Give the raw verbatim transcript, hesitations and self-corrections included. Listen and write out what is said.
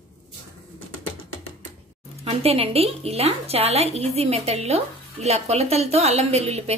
అంతేనండి, ఇలా చాలా ఈజీ మెథడ్లో ఇలా కొలతలతో అల్లం వెల్లుల్లి పేస్ట్.